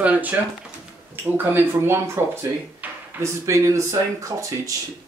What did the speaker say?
Furniture all come in from one property. This has been in the same cottage.